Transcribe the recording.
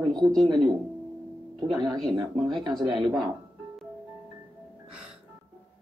เป็นคู่จิ้นกันอยู่ ทุกอย่างที่รักเห็นนะมันแค่การแสดงหรือเปล่า